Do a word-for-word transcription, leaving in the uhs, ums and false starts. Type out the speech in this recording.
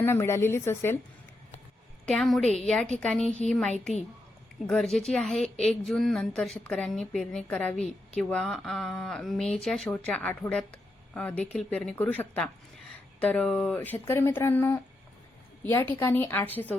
मिळालेलीच असेल. त्यामुळे या ठिकाणी ही माहिती गरजेची आहे. एक जून नंतर शेतकऱ्यांनी पेरणी करावी किंवा मेच्या शेवटच्या आठवड्यात देखील पेरणी करू शकता. तर शेतकरी मित्रांनो, या ठिकाणी आठशे.